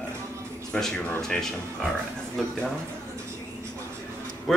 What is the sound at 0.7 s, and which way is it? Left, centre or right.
Speech, centre.